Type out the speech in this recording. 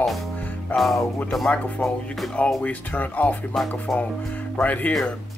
Off. With the microphone, you can always turn off your microphone right here.